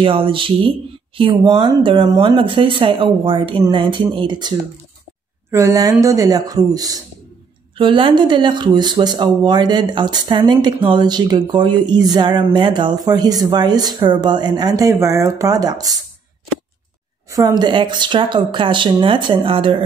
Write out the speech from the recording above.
Geology, he won the Ramon Magsaysay Award in 1982. Rolando de la Cruz. Rolando de la Cruz was awarded Outstanding Technology Gregorio E. Zara Medal for his various herbal and antiviral products. From the extract of cashew nuts and other